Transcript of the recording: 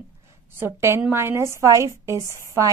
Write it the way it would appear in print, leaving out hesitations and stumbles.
So 10 minus 5 is 5.